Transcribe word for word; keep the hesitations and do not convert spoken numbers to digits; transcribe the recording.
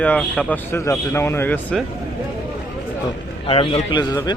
সাত আসছে, যাত্রী নামানো হয়ে গেছে, তো আগামীকাল প্লেসে যাবে।